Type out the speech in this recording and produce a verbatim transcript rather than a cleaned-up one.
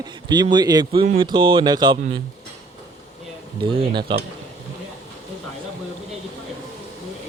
ฝีมือเอกฝีมือโทนะครับ เด้อนะครับ สายแล้วมือไม่ได้ย่อยมือ